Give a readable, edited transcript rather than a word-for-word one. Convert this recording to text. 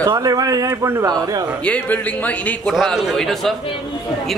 सरले उहाँ यहीँ पढ्नु भएको अरे। यही बिल्डिङमा यिनै कोठाहरू होइन सर।